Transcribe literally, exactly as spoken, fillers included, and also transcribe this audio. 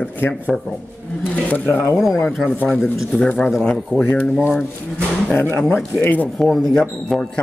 At Camp Circle. But uh, I went online trying to find the, just to verify that I have a court hearing tomorrow, and I'm not able to pull anything up for.